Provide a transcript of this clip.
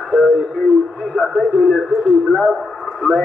Et puis aussi, j'essaie de laisser des places, mais.